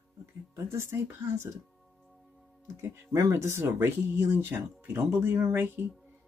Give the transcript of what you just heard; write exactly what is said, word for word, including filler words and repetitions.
Okay, but just stay positive. Okay, remember, this is a Reiki healing channel. If you don't believe in Reiki,